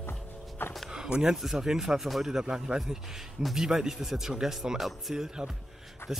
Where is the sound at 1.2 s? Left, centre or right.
Centre.